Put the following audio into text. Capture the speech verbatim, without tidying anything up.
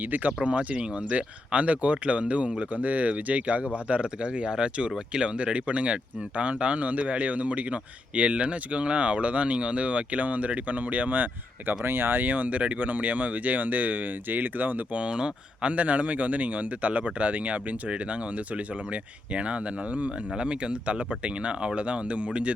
இதுக்கப்புறமாச்சும் நீங்கள் வந்து அந்த கோர்ட்டில் வந்து உங்களுக்கு வந்து விஜய்க்காக வாதாடுறதுக்காக யாராச்சும் ஒரு வக்கீலை வந்து ரெடி பண்ணுங்கள். டான் டான் வந்து வேலையை வந்து முடிக்கணும். இல்லைன்னு வச்சுக்கோங்களேன், அவ்வளோதான். நீங்கள் வந்து வக்கீலும் வந்து ரெடி பண்ண முடியாமல், அதுக்கப்புறம் யாரையும் வந்து ரெடி பண்ண முடியாமல் விஜய் வந்து ஜெயிலுக்கு தான் வந்து போகணும். அந்த நிலைமைக்கு வந்து நீங்கள் வந்து தள்ளப்பட்டுறாதீங்க அப்படின்னு சொல்லிட்டு தாங்க வந்து சொல்லி சொல்ல முடியும். ஏன்னா அந்த நிலம நிலைமைக்கு வந்து தள்ளப்பட்டீங்கன்னா அவ்வளோதான் வந்து முடிஞ்சது.